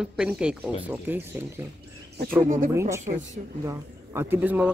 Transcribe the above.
Pancake also, okay, thank you. Попробуем А что надо блинчики. Выпрашивать всё? Да. А ты без молока?